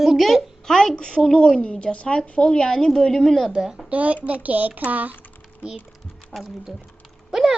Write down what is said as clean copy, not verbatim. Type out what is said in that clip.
Bugün Highfall'u oynayacağız. Highfall yani bölümün adı. 4 dakika. Yiğit, az bir dur. Bu ne?